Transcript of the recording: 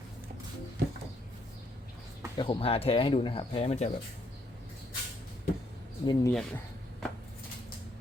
เดี๋ยวผมหาแท้ให้ดูนะครับ แท้มันจะแบบ เนียนๆ